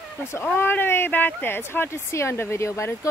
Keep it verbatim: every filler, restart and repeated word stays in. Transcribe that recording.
It goes all the way back there. It's hard to see on the video, but it goes.